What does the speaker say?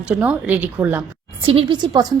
জন্য রেডি করলাম। সিমের বিচি পছন্দ।